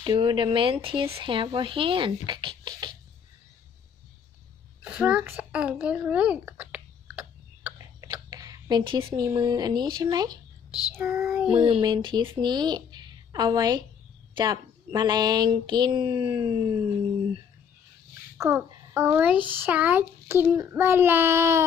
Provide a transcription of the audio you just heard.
Do the mantis have a hand? Frogs and the red. Mantis มีมืออันนี้ใช่ไหม ใช่ มือ mantis นี้ เอาไว้จับแมลงกิน กบเอาไว้ใช้กินแมล